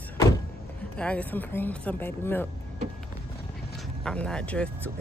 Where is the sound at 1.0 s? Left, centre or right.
Centre.